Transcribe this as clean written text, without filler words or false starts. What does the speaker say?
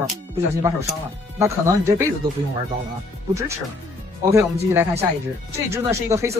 不小心把手伤了，那可能你这辈子都不用玩刀了啊，不支持了。OK，我们继续来看下一只，这只呢是一个黑色。